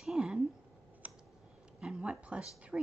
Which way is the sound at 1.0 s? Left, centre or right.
Right.